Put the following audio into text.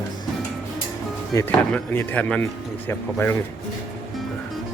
นี่แทนมัน อันนี้แทนมันนี่เสียบเข้าไปตรงนี้